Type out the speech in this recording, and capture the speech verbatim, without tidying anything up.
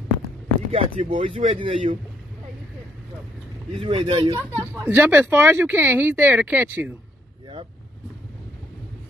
He got you, boy. He's waiting on you. He's waiting on you. Jump as far as you can. He's there to catch you. Yep.